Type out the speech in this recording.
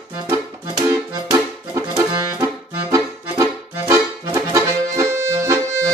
(no speech)